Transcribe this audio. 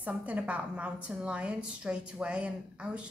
Something about mountain lion straight away, and I was